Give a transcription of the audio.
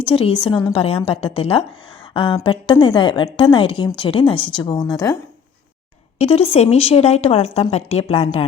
റീസണൊന്നും പറയാൻ പറ്റത്തില്ല. പെട്ടെന്നായിരിക്കും ചെടി നശിച്ചു പോകുന്നത്. ഇതൊരു സെമി ഷെയ്ഡായിട്ട് വളർത്താൻ പറ്റിയ പ്ലാന്റാണ്.